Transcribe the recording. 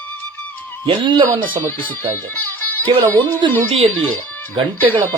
ಎಲ್ಲವನ್ನ ಸಮರ್ಪಿಸುತ್ತಾ ಇದ್ದೇನೆ. ಕೇವಲ ಒಂದು ನುಡಿಯಲ್ಲಿಯೇ ಗಂಟೆಗಳ.